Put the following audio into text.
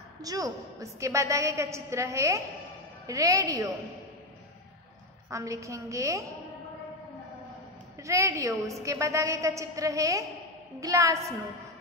जू। उसके बाद आगे का चित्र है रेडियो, हम लिखेंगे रेडियो। उसके बाद आगे का चित्र है ગ્લાસનું।